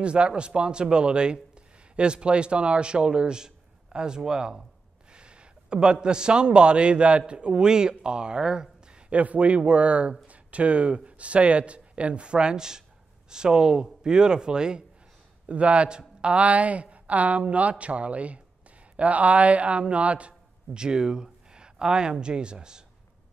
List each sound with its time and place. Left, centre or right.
0.0 s a man's voice: right
9.1 s a man's voice: right
15.4 s a man's voice: right